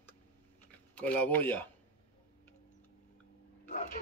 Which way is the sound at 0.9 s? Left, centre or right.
Centre.